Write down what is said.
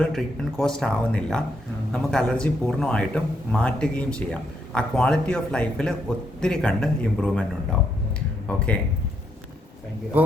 Treatment cost ആവുന്നില്ല. നമുക്ക് allergy പൂർണ്ണമായിട്ടും മാറ്റുകയും ചെയ്യാം. ആ ക്വാളിറ്റി ഓഫ് ലൈഫിൽ ഒത്തിരി കണ്ട് ഇമ്പ്രൂവ്മെൻ്റ് ഉണ്ടാവും. Okay. Thank you. അപ്പോൾ.